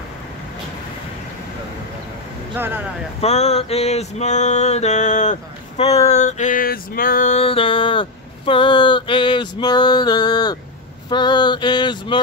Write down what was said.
No, yeah. Fur is murder. Fur is murder. Fur is murder. Fur is murder.